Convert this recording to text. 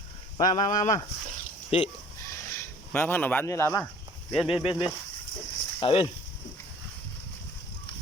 มามามามา พี่ มาพังหน้ำหวานนี่ล่ะมาเบนเบนเบนเบน ไปเบน